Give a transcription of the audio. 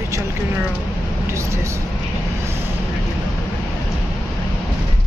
चल क्यों नहीं रहा? What is this?